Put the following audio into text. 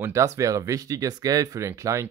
Und das wäre wichtiges Geld für den kleinen